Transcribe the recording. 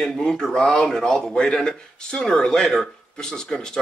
Moved around and all the weight in it, sooner or later, this is going to start.